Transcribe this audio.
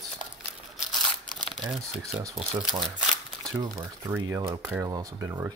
As successful so far. Two of our three yellow parallels have been rookie.